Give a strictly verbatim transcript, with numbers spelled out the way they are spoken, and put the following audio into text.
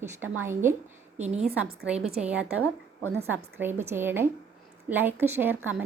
ഇഷ്ടമായെങ്കിൽ ഇനിയും സബ്സ്ക്രൈബ് ചെയ്യാത്തവർ ഒന്ന് സബ്സ്ക്രൈബ് ചെയ്യണേ. Like, share, comment.